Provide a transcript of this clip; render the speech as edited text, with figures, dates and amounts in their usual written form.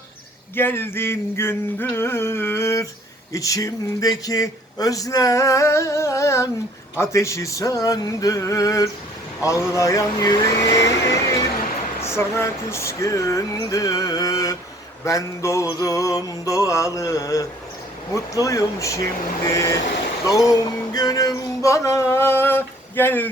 Geldiğin gündür, içimdeki özlem ateşi söndür. Ağlayan yüreğim sana küskündü. Ben doğdum doğalı, mutluyum şimdi. Doğum günüm bana geldi.